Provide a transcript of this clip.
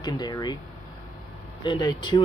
Secondary, and a 2.